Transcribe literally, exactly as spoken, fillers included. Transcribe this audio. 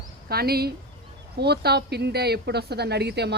కానీ పూత పిందె ఎప్పుడు వస్తుందని అడిగితే.